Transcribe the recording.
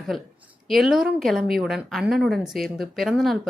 எல்லோரும் கிளம்பியவுடன் அண்ணனுடன் சேர்ந்து பிறந்தநாள்.